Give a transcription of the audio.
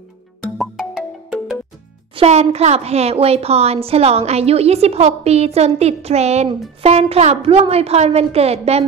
แฟนคลับแห่อวยพรฉลองอายุ 26 ปีจนติดเทรนด์แฟนคลับร่วมอวยพรวันเกิดแบม